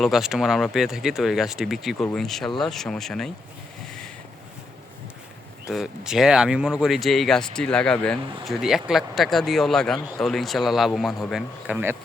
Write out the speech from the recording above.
Customer আমরা পেয়ে থাকি। তো এই গাছটি বিক্রি করবো ইনশাল্লাহ, সমস্যা নেই। তো যে আমি মনে করি যে এই গাছটি লাগাবেন, যদি 1 লাখ টাকা দিয়েও লাগান তাহলে ইনশাল্লাহ লাভবান হবেন, কারণ এত।